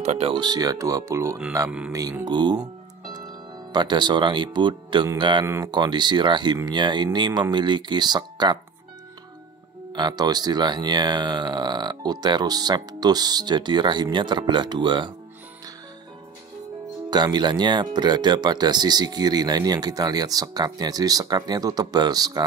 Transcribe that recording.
Pada usia 26 minggu, pada seorang ibu dengan kondisi rahimnya ini memiliki sekat atau istilahnya uterus septus, jadi rahimnya terbelah dua. Kehamilannya berada pada sisi kiri. Nah, ini yang kita lihat sekatnya. Jadi sekatnya itu tebal sekali.